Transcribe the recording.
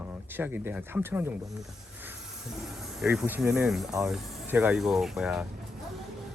치약인데 한 3,000원 정도 합니다. 여기 보시면은 제가 이거 뭐야.